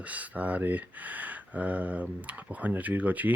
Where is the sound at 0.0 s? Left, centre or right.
Centre.